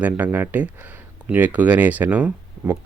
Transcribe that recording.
తింటాం కాబట్టి కొంచెం ఎక్కువగానే వేసాను.